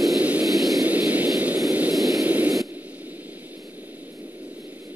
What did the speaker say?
(no speech)